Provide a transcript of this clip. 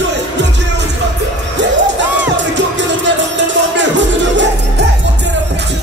여기에 오지마. 나가 밤을 경계는 내 맘에.